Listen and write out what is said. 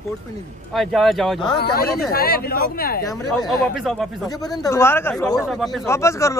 Sports पे नहीं थी। जाओ जाओ जाओ। हाँ, कैमरे में है। व्लॉग में आया। कैमरे में। आओ, वापस आओ, वापस आओ। मुझे पता नहीं था। दोबारा कर लो, वापस कर लो।